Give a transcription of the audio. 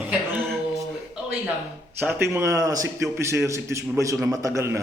Pero okay lang. Sa ating mga safety officer, safety supervisor na matagal na,